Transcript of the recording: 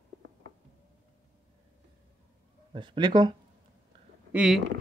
¿Me explico? Y